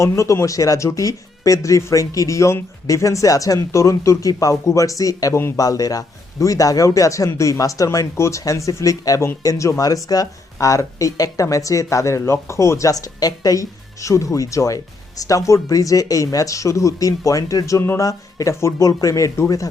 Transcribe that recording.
অন্যতম সেরা জুটি Pedri, Frenkie de Jong. ডিফেন্সে আছেন তরুণ তুর্কি পাউ কুবার্সি এবং বালদেরা। দুই দাগআউটে আছেন দুই মাস্টারমাইন্ড কোচ হ্যান্সি ফ্লিক এবং এনজো মারেস্কা। আর এই একটা ম্যাচে তাদের লক্ষ্য জাস্ট একটাই, শুধুই জয়। স্টামফোর্ড ব্রিজে এই ম্যাচ শুধু 3 পয়েন্টের জন্য না, এটা ফুটবল প্রেমে ডুবে থাকা।